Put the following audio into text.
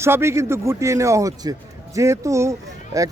সবই কিন্তু গুটিয়ে নেওয়া হচ্ছে। যেহেতু।